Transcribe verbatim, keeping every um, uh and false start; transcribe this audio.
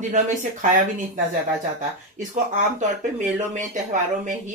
दिनों में इसे खाया भी नहीं इतना ज्यादा जाता। इसको आमतौर पे मेलों में, त्योहारों में ही।